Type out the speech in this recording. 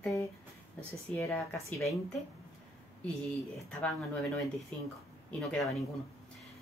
No sé si era casi 20, y estaban a 9,95 y no quedaba ninguno.